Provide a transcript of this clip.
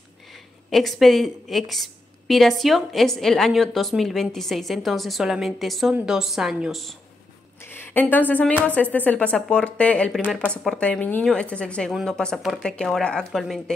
Expiración es el año 2026, entonces solamente son 2 años. Entonces, amigos, este es el pasaporte, el primer pasaporte de mi niño. Este es el segundo pasaporte que ahora actualmente.